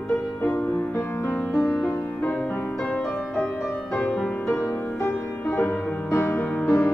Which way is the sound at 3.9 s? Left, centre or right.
Left.